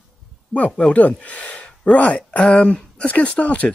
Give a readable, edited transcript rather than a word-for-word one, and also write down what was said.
Well, well done. Right, let's get started.